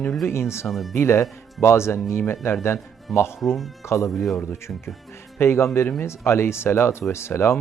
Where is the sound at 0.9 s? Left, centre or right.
Left.